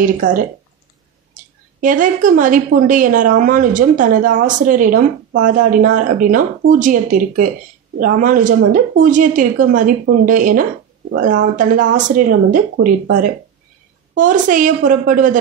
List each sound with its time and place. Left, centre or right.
0.0 s a woman's voice: right